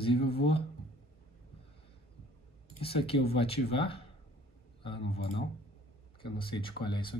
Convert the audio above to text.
Inclusive eu vou... Isso aqui eu vou ativar. Ah, não vou não, porque eu não sei de qual é isso.